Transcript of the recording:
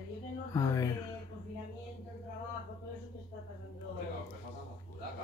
A ver.